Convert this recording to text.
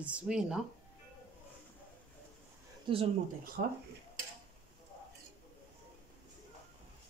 زوينة. دوزو الموديل آخر.